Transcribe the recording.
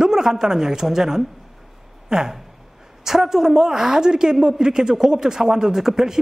너무나 간단한 이야기, 존재는. 예. 철학적으로 뭐 아주 이렇게 좀 고급적 사고한다도 그 별 힘.